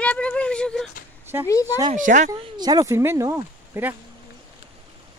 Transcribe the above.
Ya lo filmé, no. Espera.